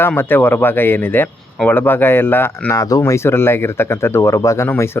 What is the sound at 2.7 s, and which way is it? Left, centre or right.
Speech, left.